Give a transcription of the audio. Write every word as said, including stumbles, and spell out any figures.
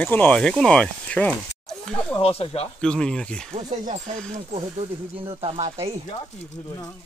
Vem com nós, vem com nós. Chama. Aqui uma roça já. Aqui os meninos aqui. Vocês já saíram num corredor dividindo outra mata aí? Já aqui o corredor. Não.